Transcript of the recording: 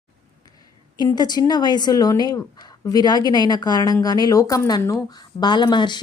ఇంత చిన్న వయసులోనే విరాగినైన కారణంగానే లోకం నన్ను బాలమహర్షి.